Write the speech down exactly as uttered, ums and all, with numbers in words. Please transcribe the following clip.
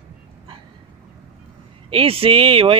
Y sí, voy.